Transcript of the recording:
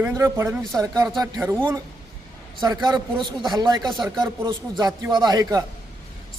देवेंद्र फडणवीस सरकारचा ठरवून सरकार पुरस्कृत हल्ला आहे का, सरकार पुरस्कृत जातीवाद आहे का?